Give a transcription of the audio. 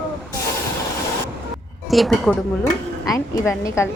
తీపి కుడుములు అండ్ ఇవన్నీ కలిపి.